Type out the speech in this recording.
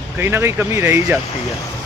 कहीं ना कहीं कमी रह ही जाती है।